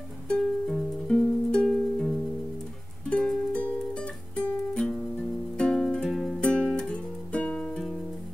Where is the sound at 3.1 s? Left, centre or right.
Left.